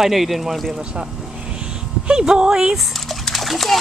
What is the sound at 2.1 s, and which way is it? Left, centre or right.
Speech, centre.